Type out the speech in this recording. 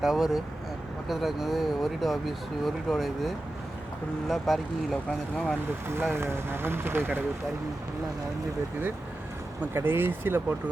Tower பக்கத்தில் இருக்கிறது ஒரிடோ office, ஒரிடோட இது ஃபுல்லாக பார்க்கிங்கில் உட்காந்துருக்கோம். வந்து ஃபுல்லாக நிறைஞ்சு போய் கிடக்குது. பார்க்கிங் ஃபுல்லாக நிறைஞ்சு போயிருக்குது. நம்ம கடைசியில் போட்டு.